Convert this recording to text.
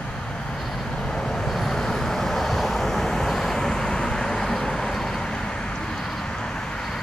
(no speech)